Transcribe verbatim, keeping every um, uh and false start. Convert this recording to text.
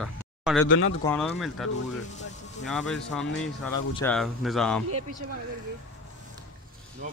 हमारे उधर ना दुकानों में मिलता है दूध, यहाँ पे सामने ही सारा कुछ है निज़ाम। ये पीछे।